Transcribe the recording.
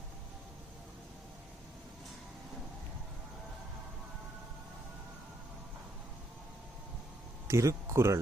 Thirukkural.